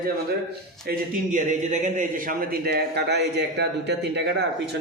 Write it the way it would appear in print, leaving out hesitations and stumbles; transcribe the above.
যে আমাদের এই যে তিন গিয়ার, এই যে দেখেন, এই যে সামনে তিনটা কাটা, এই যে একটা, দুইটা, তিনটা কাটা, আর পিছনে।